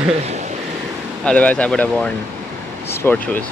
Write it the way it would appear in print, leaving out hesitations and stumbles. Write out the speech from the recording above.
Otherwise I would have worn sport shoes.